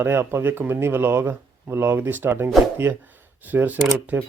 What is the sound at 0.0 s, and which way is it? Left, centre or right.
Speech, right.